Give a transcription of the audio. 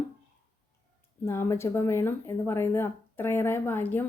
നാമജപം വേണം എന്ന് പറയുന്നത് അത്രയേറെ ഭാഗ്യം.